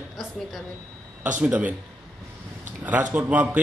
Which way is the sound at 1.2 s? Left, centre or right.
Centre.